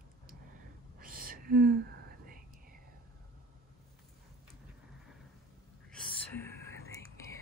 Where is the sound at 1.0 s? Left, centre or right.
Right.